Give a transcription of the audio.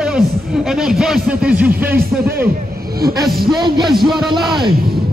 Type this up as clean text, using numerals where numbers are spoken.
And adversities you face today, as long as you are alive.